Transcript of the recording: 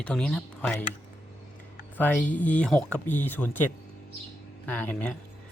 ตรงนี้นะไฟ E6 กับ E07 เห็นไหมฮะ